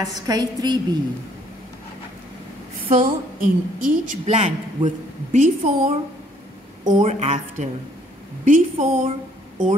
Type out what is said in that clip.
K3B. Fill in each blank with before or after. Before or